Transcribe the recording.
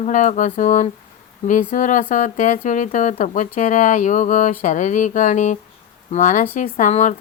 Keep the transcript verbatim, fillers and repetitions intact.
भडक असून भेसूर असत. त्याचवेळी तो तपश्चर्या, योग, शारीरिक आणि मानसिक सामर्थ्य.